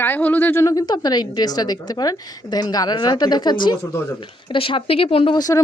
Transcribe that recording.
গায়ে হলুদের জন্য কিন্তু আপনারা এই ড্রেসটা দেখতে পারেন। দেখেন গারারাটা দেখাচ্ছি, এটা 7 থেকে 15 বছরের।